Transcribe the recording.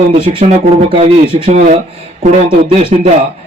ಒಂದು ಶಿಕ್ಷಣ ಕೊಡಬೇಕಾಗಿ, ಶಿಕ್ಷಣ ಕೊಡುವಂತ ಉದ್ದೇಶದಿಂದ.